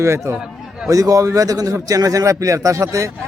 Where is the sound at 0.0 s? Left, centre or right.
Right.